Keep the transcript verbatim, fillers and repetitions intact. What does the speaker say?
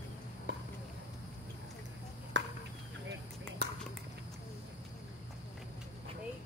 Eight.